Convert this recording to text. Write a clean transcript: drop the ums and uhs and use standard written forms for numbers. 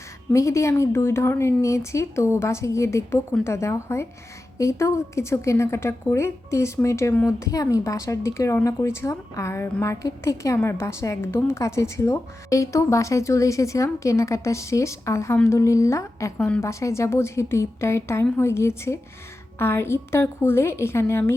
মেহেদি আমি দুই ধরনের নিয়েছি, তো বাসায় গিয়ে দেখবো কোনটা দেওয়া হয়। এই তো কিছু কেনাকাটা করে 30 মিনিটের মধ্যে আমি বাসার দিকে রওনা করেছিলাম। আর মার্কেট থেকে আমার বাসা একদম কাছে ছিল। এই তো বাসায় চলে এসেছিলাম, কেনাকাটা শেষ আলহামদুলিল্লাহ। এখন বাসায় যাব, যেহেতু ইফতারের টাইম হয়ে গিয়েছে। আর ইফতার খুলে এখানে আমি